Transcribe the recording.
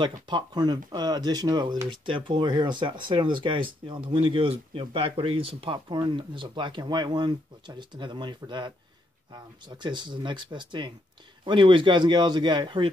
Like a popcorn edition of it, where there's Deadpool over here. I sit on this guy's, you know, the Wendigo's, you know, back, but eating some popcorn. And there's a black and white one, which I just didn't have the money for that. So I guess this is the next best thing. Well, anyways, guys and gals, I got hurry up.